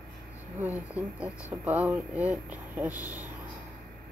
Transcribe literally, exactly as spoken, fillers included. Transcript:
So I think that's about it. Just.